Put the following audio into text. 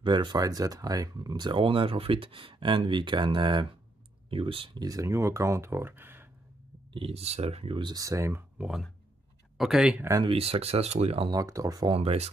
Verified that I'm the owner of it, and we can use either new account or either use the same one. Okay, and we successfully unlocked our phone. Basically.